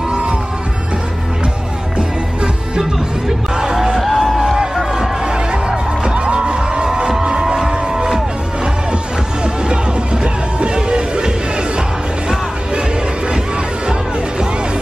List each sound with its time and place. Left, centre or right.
0.1 s music: right
2.0 s music: right
4.0 s music: centre
5.2 s music: right
9.4 s music: right